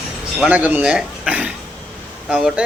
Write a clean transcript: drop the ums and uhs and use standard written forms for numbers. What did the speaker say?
வணக்கமுங்க. நான்.